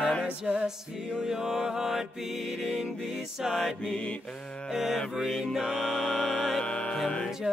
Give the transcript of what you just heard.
I just feel your heart beating beside me every night? Can we just